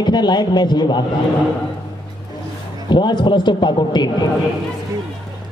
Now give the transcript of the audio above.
देखने लायक मैच ये बात। राज plus Pakur team.